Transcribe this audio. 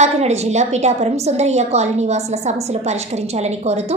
కాకినాడ జిల్లా పిఠాపురం సుందరయ్య కాలనీ వాసుల సమస్యలు పరిష్కరించాలని కోరుతూ.